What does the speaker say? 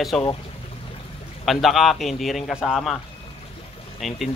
So, pandakaki, hindi rin kasama. Naintindihan.